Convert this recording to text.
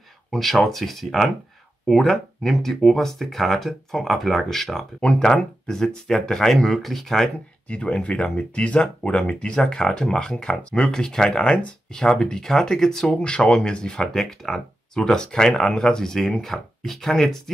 und schaut sich sie an oder nimmt die oberste Karte vom Ablagestapel. Und dann besitzt er drei Möglichkeiten, die du entweder mit dieser oder mit dieser Karte machen kannst. Möglichkeit 1, ich habe die Karte gezogen, schaue mir sie verdeckt an, sodass kein anderer sie sehen kann. Ich kann jetzt